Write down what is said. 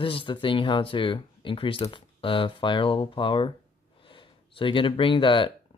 This is the thing how to increase the fire level power. So you're gonna bring that.